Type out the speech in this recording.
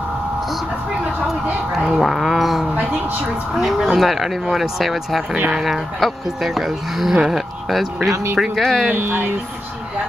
That's pretty much all we did, right? Oh, wow. I think she responded really I don't even want to say what's happening right now. Oh, because there goes. That's pretty good. I think if she does.